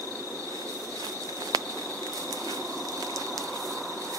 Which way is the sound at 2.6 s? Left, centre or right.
Centre.